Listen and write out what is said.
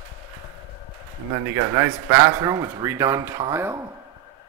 And then you got a nice bathroom with redone tile.